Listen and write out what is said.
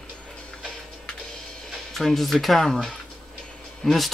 Changes the camera. And this